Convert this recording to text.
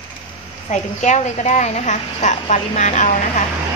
ใส่เป็นแก้วเลยก็ได้นะคะกะปริมาณเอานะคะ